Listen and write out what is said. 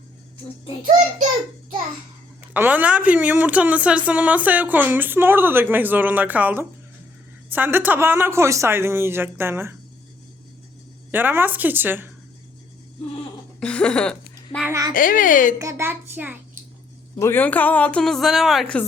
Tut döktü. Ama ne yapayım, yumurtanın sarısını masaya koymuşsun, orada dökmek zorunda kaldım. Sen de tabağına koysaydın yiyeceklerini. Yaramaz keçi. Ben Evet. Arkadaşlar. Bugün kahvaltımızda ne var kızım?